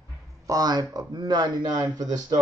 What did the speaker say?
5 of 99 for the Stars.